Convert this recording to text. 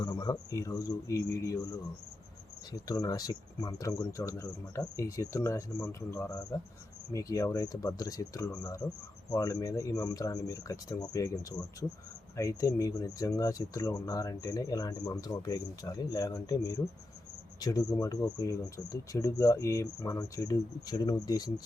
నమః. ఈరోజు ఈ వీడియోలో శత్రునాశిక్ మంత్రం గురించి చూడడం జరుగుతుందన్నమాట. ఈ శత్రునాశన మంత్రం ద్వారాగా మీకు ఎవరైతే భద్ర శత్రువులు ఉన్నారో వాళ్ళ మీద ఈ మంత్రాన్ని మీరు ఖచ్చితంగా ఉపయోగించవచ్చు. అయితే మీకు నిజంగా శత్రువులు ఉన్నారంటేనే ఇలాంటి మంత్రం ఉపయోగించాలి, లేకంటే మీరు చెడుకు మటుకు ఉపయోగించవద్దు. చెడుగా మనం చెడును ఉద్దేశించి.